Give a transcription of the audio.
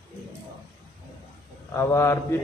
Abar.